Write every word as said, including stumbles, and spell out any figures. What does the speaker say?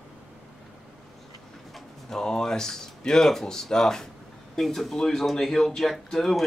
Nice. Beautiful stuff. To Blues on the Hill, Jack Derwin.